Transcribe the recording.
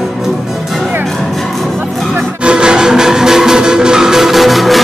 Here, let's go check it out.